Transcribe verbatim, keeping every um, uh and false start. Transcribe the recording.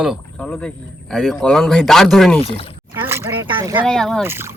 চলো দেখি। আরে কল্যাণ ভাই দাঁড় ধরে নিয়েছে। ধরে।